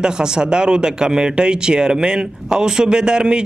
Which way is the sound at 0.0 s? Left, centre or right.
Centre.